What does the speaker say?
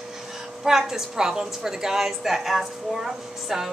Practice problems for the guys that ask for them. So